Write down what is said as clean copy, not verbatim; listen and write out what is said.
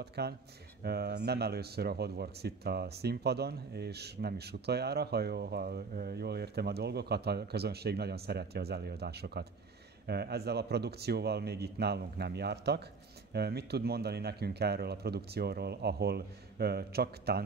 Szabadkán. Nem először a HodWorks itt a színpadon, és nem is utoljára, ha jól értem a dolgokat, a közönség nagyon szereti az előadásokat. Ezzel a produkcióval még itt nálunk nem jártak. Mit tud mondani nekünk erről a produkcióról, ahol csak tánc